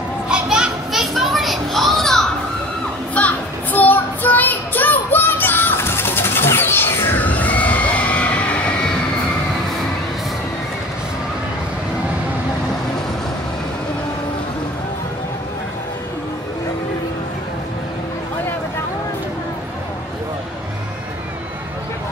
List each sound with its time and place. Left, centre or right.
0.3 s children playing: centre
3.2 s child singing: centre